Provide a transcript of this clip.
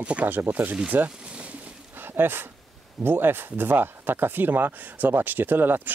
Pokażę, bo też widzę. WF2, taka firma, zobaczcie, tyle lat.